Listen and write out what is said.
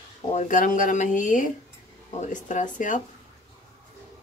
और गरम गरम है ये। और इस तरह से आप।